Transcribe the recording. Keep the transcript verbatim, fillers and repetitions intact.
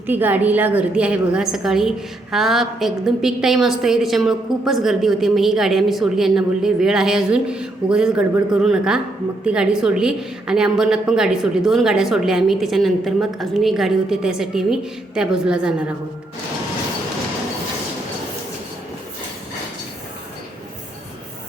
ती गाडीला गर्दी आहे बघा. सकाळी हा एकदम पीक टाईम असतो आहे, त्याच्यामुळं खूपच गर्दी होते. मग ही गाडी आम्ही सोडली. यांना बोलले वेळ आहे अजून, उगाचच गडबड करू नका. मग ती गाडी सोडली आणि अंबरनाथ पण गाडी सोडली. दोन गाड्या सोडल्या आम्ही. त्याच्यानंतर मग अजून एक गाडी होते, त्यासाठी आम्ही त्या बाजूला जाणार आहोत.